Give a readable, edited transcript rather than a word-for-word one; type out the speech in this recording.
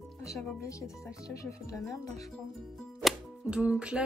J'avais oublié qu'il était tactile, j'ai fait de la merde là je crois. Donc là